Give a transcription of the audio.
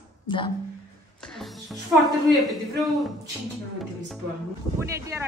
Da. Și foarte repede, vreo 5 minute îi spăl. Pune.